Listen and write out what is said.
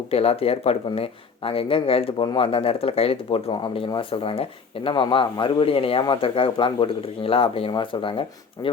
கூப்பிட்டு எல்லாத்தையும் ஏற்பாடு பண்ணு, நாங்கள் எங்கெங்கே கையெழுத்து போடணுமோ அந்தந்த இடத்துல கையெழுத்து போட்டுருவோம் அப்படிங்கிற மாதிரி சொல்கிறாங்க. என்ன மாமா மறுபடியும் என்னை ஏமாத்துறதுக்காக பிளான் போட்டுக்கிட்டு இருக்கீங்களா அப்படிங்கிற மாதிரி சொல்கிறாங்க. இங்கே.